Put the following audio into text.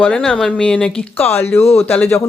বলে না আমার মেয়ে নাকি কালো, তাহলে যখন।